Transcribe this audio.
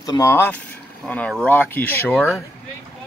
Them off on a rocky shore.